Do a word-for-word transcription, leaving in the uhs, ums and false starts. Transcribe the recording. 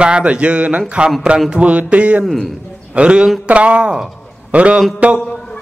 តែយើងហ្នឹងខំប្រឹងធ្វើទាន រឿងក្ររឿងទុក្ខ។